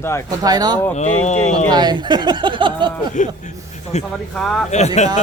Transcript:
คนไทยเนาะ โอ้เก่งเก่ง คนไทย สวัสดีครับ สวัสดีครับ